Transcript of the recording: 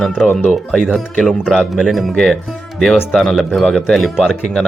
ನಂತರ ಒಂದು 5-10 ಕಿಲೋಮೀಟರ್ ಆದಮೇಲೆ ನಿಮಗೆ ದೇವಸ್ಥಾನ ಲಭ್ಯವಾಗುತ್ತೆ. ಅಲ್ಲಿ ಪಾರ್ಕಿಂಗನ್ನು.